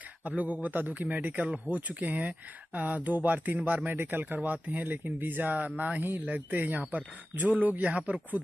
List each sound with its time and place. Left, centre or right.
0.2 s speech: right
4.3 s speech: right